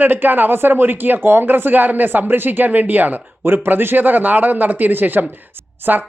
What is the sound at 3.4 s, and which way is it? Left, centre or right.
A man's voice, right.